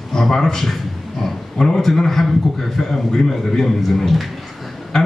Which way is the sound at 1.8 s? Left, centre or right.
Centre.